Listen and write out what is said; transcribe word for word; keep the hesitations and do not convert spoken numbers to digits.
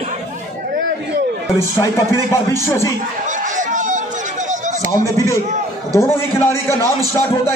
Strike पर फिर एक बार विश्वजीत, सामने विवेक, दोनों ही खिलाड़ी का नाम स्टार्ट होता है।